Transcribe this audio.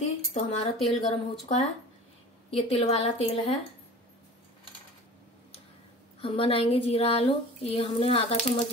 तो हमारा तेल गर्म हो चुका है। ये तिल वाला तेल है। हम बनाएंगे जीरा आलू। ये हमने आधा चम्मच।